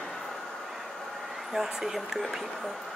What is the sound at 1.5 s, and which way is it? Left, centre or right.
Speech, centre.